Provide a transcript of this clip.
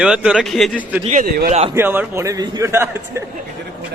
এবার তোরা খেয়েছিস তো, ঠিক আছে, এবার আমি আমার ফোনে ভিডিওটা আছে।